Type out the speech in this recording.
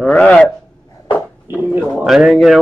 All right. You didn't get a I didn't get a